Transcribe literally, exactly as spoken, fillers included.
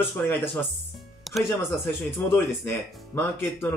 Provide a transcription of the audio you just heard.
ろしくお願いいたします。はい、じゃあまずは最初にいつも通りですね、マーケットの